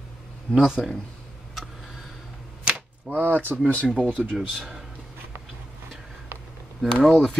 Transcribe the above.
Nothing. Lots of missing voltages. Now all the